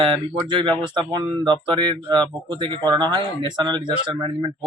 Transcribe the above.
বিপর্যয় ব্যবস্থাপন দপ্তরের পক্ষ থেকে করানো হয়, national disaster management.